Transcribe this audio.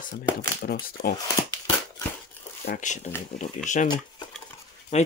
Sobie to po prostu, o, tak się do niego dobierzemy. No i